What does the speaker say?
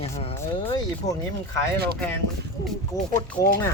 เอ้ยพวกนี้มันขายเราแพงมันโกโคตรโกงอ่ะ